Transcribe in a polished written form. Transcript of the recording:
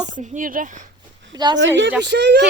Yürü. Bir daha söyleyeceğim. Öyle bir şey yok.